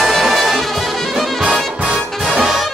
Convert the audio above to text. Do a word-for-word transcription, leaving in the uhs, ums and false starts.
(no speech)